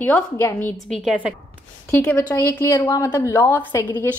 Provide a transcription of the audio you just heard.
Of gametes भी कह सकते हैं। ठीक है बच्चों, ये क्लियर हुआ। मतलब law of segregation.